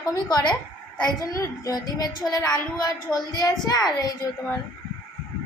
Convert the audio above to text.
এরকমই করে, তাই জন্য ডিমের ঝোলের আলু আর ঝোল দিয়েছে। আর এই যে তোমার।